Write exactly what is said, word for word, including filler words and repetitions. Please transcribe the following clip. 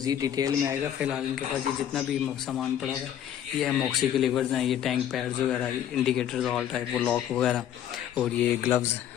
Detail में आएगा। फिलहाल इनके पास ये जितना भी सामान पड़ा हुआ है, ये एमॉक्सी के लीवर्स हैं, ये टैंक पैड्स वगैरह, indicators all type, वो लॉक वगैरह, और ये ग्लव्स।